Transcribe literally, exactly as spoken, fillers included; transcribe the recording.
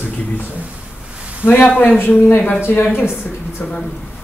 Kibice. No ja powiem, że mi najbardziej angielscy kibicowali.